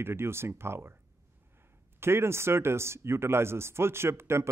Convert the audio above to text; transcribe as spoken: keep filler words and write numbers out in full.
Reducing power. Cadence Certus utilizes full chip temper.